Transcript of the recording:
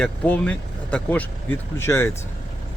Як повний, також відключається.